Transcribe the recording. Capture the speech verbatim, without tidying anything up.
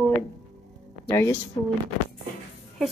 Darius food.